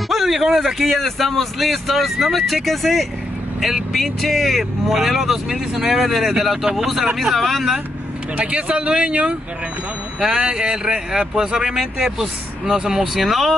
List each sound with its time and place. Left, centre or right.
0.1 s speech: centre
6.6 s speech: centre
7.2 s speech: centre
8.4 s speech: right
10.2 s speech: centre